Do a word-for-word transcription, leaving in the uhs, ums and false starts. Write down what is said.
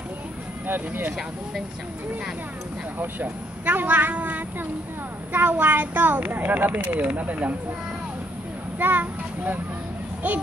那里面。小的生小，大的生大。好小。在挖挖洞洞，在挖洞的。你看那边也有，那边两只。这。一。